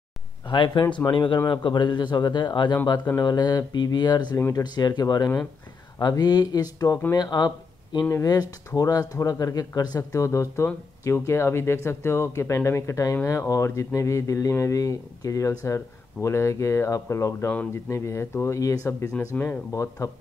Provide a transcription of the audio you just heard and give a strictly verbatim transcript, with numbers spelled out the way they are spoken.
Hi friends, money maker में आपका भरे दिल से स्वागत है। आज हम बात करने वाले हैं PVR limited share के बारे में। अभी इस स्टॉक में आप इन्वेस्ट थोड़ा थोड़ा करके कर सकते हो दोस्तों, क्योंकि अभी देख सकते हो कि पेंडेमिक का टाइम है और जितने भी दिल्ली में भी केजरीवाल सर बोले हैं कि आपका लॉकडाउन जितने भी है, तो ये सब बिजनेस में बहुत ठप।